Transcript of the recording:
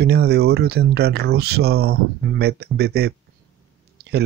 Oportunidad de oro tendrá el ruso Medvedev. El